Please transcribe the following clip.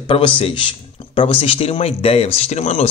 Para vocês terem uma ideia, vocês terem uma noção.